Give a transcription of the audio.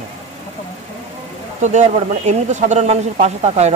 তো দেওয়ার পরে মানে এমনি তো সাধারণ মানুষের পাশে থাকা হয়।